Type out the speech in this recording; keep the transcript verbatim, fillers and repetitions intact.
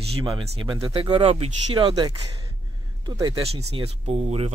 Zima, więc nie będę tego robić. Środek. Tutaj też nic nie jest pourywane.